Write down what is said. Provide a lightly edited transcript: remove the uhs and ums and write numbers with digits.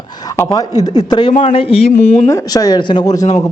അപ്പോൾ ഇത്രയുമാണ് ഈ മൂന്ന് ഷെയർസിനെ കുറിച്ച് നമുക്ക്.